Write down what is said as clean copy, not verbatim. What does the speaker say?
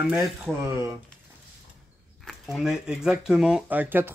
Mètre, on est exactement à 4.